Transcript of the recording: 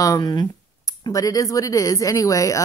But it is what it is. Anyway,